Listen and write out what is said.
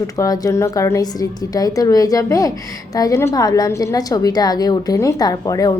করার জন্য, কারণ এই স্মৃতিটাই তো রয়ে যাবে। তাই জন্য ভাবলাম যে না, ছবিটা আগে উঠে নিই, তারপরে।